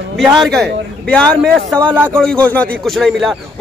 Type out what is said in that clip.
बिहार गए, बिहार में 1.25 लाख करोड़ की घोषणा थी, कुछ नहीं मिला।